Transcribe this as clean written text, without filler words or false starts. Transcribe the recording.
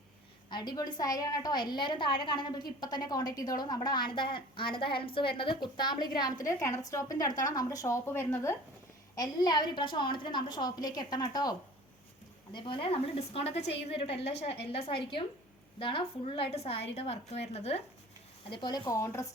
അടിപൊളി സാരിയാണ് കേട്ടോ. എല്ലാവരും താഴെ കാണുന്ന നമ്പർക്ക് ഇപ്പം തന്നെ കോൺടാക്ട് ചെയ്തോളൂ. നമ്മുടെ ആനന്ദ ഹാൻഡ്ലൂംസ് വരുന്നത് കുത്താമ്പുള്ളി ഗ്രാമത്തിൽ കിണർ സ്റ്റോപ്പിന്റെ അടുത്താണ് നമ്മുടെ ഷോപ്പ് വരുന്നത്. എല്ലാവരും ഇപ്രാവശ്യം ഓണത്തിന് നമ്മുടെ ഷോപ്പിലേക്ക് എത്തണം കേട്ടോ. അതേപോലെ നമ്മൾ ഡിസ്കൗണ്ട് ഒക്കെ ചെയ്ത് തരും കേട്ടോ എല്ലാ സാരിക്കും. ഇതാണ് ഫുള്ളായിട്ട് സാരിയുടെ വർക്ക് വരുന്നത്. അതേപോലെ കോൺട്രാസ്റ്റ്.